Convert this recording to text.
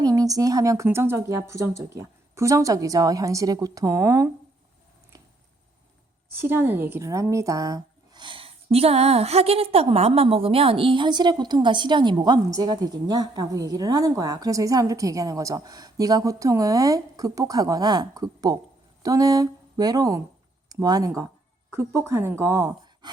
이미지 하면 긍정적이야, 부정적이야? 부정적이죠. 현실의 고통, 시련을 얘기를 합니다. 네가 하기로 했다고 마음만 먹으면 이 현실의 고통과 시련이 뭐가 문제가 되겠냐라고 얘기를 하는 거야. 그래서 이 사람 이렇게 얘기하는 거죠. 네가 고통을 극복하거나 극복 또는 외로움 뭐 하는 거, 극복하는 거.